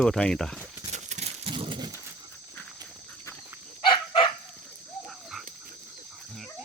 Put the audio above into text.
다행이다.